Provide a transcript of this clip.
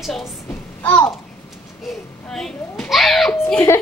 Rachel's. Oh. I know. Ah!